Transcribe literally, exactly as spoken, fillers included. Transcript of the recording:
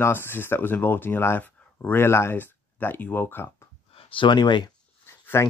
Narcissist that was involved in your life realized that you woke up. So anyway, thank